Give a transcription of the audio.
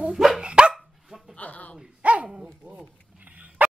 Shut the fuck up, please. Whoa, whoa.